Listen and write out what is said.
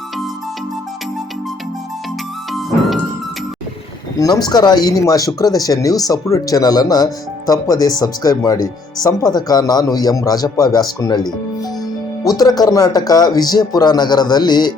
ನಮಸ್ಕಾರ, ಈ ನಿಮ್ಮ ಶುಕ್ರದಶೆ ನ್ಯೂಸ್ ಅಪ್ಡೇಟ್ ಚಾನಲನ್ನು ತಪ್ಪದೇ ಸಬ್ಸ್ಕ್ರೈಬ್ ಮಾಡಿ. ಸಂಪಾದಕ ನಾನು ಎಂ ರಾಜಪ್ಪ ವ್ಯಾಸ್ಕುನ್ನಳ್ಳಿ. ಉತ್ತರ ಕರ್ನಾಟಕ ವಿಜಯಪುರ ನಗರದಲ್ಲಿ.